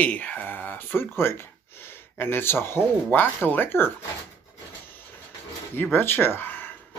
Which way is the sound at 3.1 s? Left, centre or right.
Left.